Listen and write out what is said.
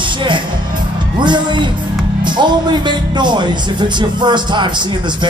Shit. Really? Only make noise if it's your first time seeing this band.